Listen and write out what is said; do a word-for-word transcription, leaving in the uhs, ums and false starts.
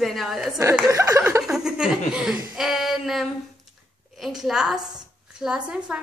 Now, that's what En um, in klas, glazen van.